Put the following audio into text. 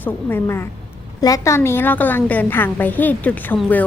สุไม่มาก และตอนนี้เรากำลังเดินทางไปที่จุดชมวิว